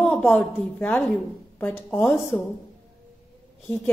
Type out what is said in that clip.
About the value, but also he